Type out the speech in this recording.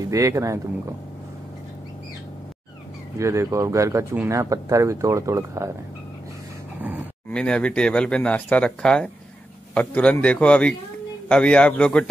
देख रहे हैं तुमको। ये देखो अब घर का चूना पत्थर भी तोड़ तोड़ खा रहे हैं। मम्मी ने अभी टेबल पे नाश्ता रखा है और तुरंत देखो अभी आप लोग को।